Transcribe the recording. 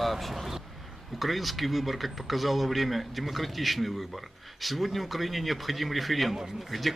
Украинский выбор, как показало время, демократичный выбор. Сегодня Украине необходим референдум, где